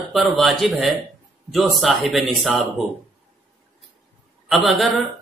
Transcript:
पर वाजिब है जो साहिब निसाब हो। अब अगर